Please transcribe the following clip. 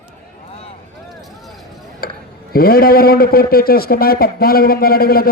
ఏడవ రౌండ్ పూర్తి చేసుకున్నాయి. 1400 అడుగుల.